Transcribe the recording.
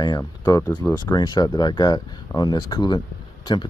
Throw up this little screenshot that I got on this coolant temperature.